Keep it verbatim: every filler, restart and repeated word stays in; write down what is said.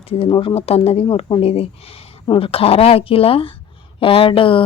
ನೋಡ್ರಿ. ಮತ್ತು ಅನ್ನ ಭೀ ಮಾಡ್ಕೊಂಡಿದ್ದೆ ನೋಡ್ರಿ. ಖಾರ ಹಾಕಿಲ್ಲ ಎರಡು.